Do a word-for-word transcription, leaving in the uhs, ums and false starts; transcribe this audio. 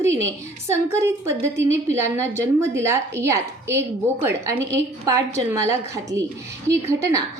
बकरीने संकरित पद्धतीने पिलांना जन्म दिला. यात एक बोकड आणि एक पाट जन्माला घातली. ही घटना.